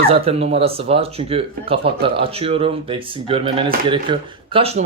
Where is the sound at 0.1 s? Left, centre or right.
Centre.